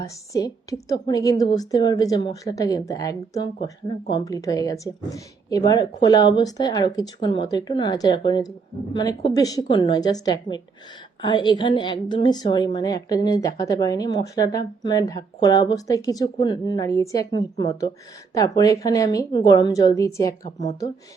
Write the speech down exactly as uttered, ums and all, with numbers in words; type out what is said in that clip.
ভাসছে, ঠিক তখনই কিন্তু বুঝতে পারবে যে মশলাটা কিন্তু একদম কষানো কমপ্লিট হয়ে গেছে। এবার খোলা অবস্থায় আরও কিছুক্ষণ মতো একটু নাড়াচাড়া করে নিতে, মানে খুব বেশিক্ষণ নয়, জাস্ট এক মিনিট। আর এখানে একদমই সরি, মানে একটা জিনিস দেখাতে পারিনি, মশলাটা মানে ঢাক খোলা অবস্থায় কিছুক্ষণ নাড়িয়েছি এক মিনিট মতো। তারপরে এখানে আমি গরম জল দিয়েছি এক কাপ মতো।